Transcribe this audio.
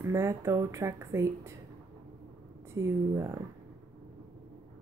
Methotrexate to.